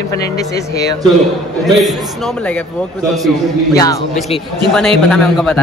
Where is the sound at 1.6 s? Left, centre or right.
Centre.